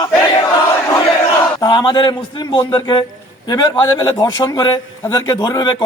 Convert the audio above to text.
তারা আমাদের এই মুসলিম বোনদেরকে প্রেমের ফাঁদে ফেলে ধর্ষণ করে তাদেরকে ধর্মীয়।